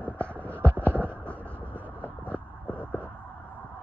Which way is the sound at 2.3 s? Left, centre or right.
Left.